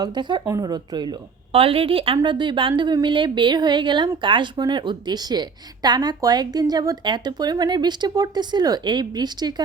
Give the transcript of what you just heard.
দেখার অনুরোধ রইল। অলরেডি আমরা দুই বান্ধবী মিলে বের হয়ে গেলাম কাশবনের উদ্দেশ্যে। টানা কয়েকদিন যাবৎ এত পরিমাণে বৃষ্টি পড়তেছিল, এই বৃষ্টির